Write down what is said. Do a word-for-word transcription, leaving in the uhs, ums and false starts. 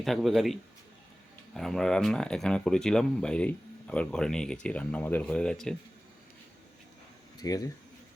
থাকবে গাড়ি। আর আমরা রান্না এখানে করেছিলাম বাইরেই, আবার ঘরে নিয়ে গেছি। রান্না আমাদের হয়ে গেছে, ঠিক আছে।